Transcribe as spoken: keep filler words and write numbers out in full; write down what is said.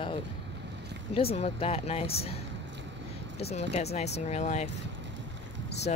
It doesn't look that nice. It doesn't look as nice in real life. So.